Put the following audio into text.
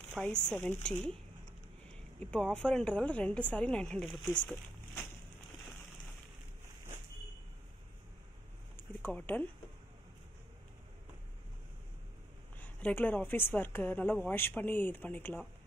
570. இப்போ ஆஃபர்ன்றதால ரெண்டு சாரீ 900 ருபீஸ்க்கு. இது cotton, regular office work, நல்லா வாஷ் பண்ணி இது பண்ணிக்கலாம்.